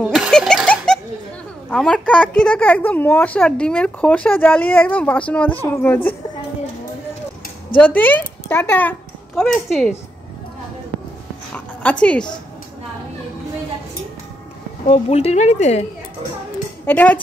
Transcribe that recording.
আমার কাকি দেখো একদম মশা ডিমের খোসা জ্বালিয়ে একদম বাসন মাজা শুরু করেছে। জ্যোতি টাটা, কবে এসছিস? আছিস? ও বুলটির বাড়িতে? এটা হচ্ছে।